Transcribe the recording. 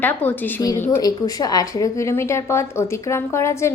25 minute. দীর্ঘ 2118 kilometre পথ অতিক্রম করার জন্য।